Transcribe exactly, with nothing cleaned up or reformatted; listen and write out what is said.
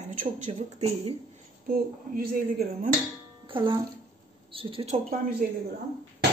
Yani çok cıvık değil. Bu yüz elli gramın kalan sütü. Toplam yüz elli gram.